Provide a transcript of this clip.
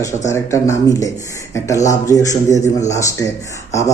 সাথে আরেকটা না মিলে একটা লাভ রিয়াকশন দিয়ে দিবেন লাস্টে। আবার।